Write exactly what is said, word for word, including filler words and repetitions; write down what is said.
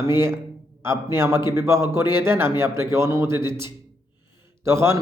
আমি আপনি আমাকে বিবাহ করিয়ে দেন, আমি আপনাকে অনুমতি দিচ্ছি। তখন।